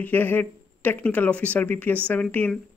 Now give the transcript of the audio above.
यह है technical officer BPS 17।